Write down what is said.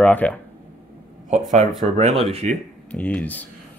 Raka. Hot favourite for a Brownlow this year. He is.